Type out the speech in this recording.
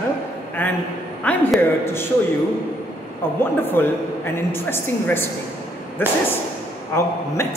And I'm here to show you a wonderful and interesting recipe. This is a